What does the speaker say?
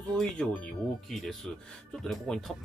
像以上に大きいです。ちょっとね、ここにタッ